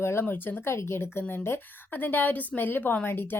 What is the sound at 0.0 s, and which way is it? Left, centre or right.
A woman's voice, left.